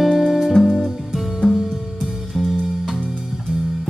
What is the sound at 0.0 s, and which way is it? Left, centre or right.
Music, centre.